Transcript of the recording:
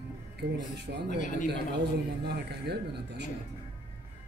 Können wir doch nicht verantworten, dass der Herr Gauselmann nachher kein Geld mehr in der Tasche hat.